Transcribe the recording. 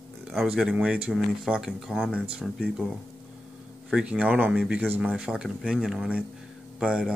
I was getting way too many fucking comments from people freaking out on me because of my fucking opinion on it. But